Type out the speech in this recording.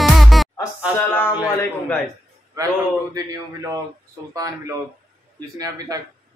अस्सलाम वालेकुम guys, welcome to the new vlog, Sultan vlog. जिसने अभी तक।